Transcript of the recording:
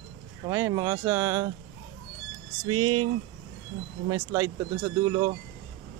So ngayon, mga sa swing, may slide pa dun sa dulo.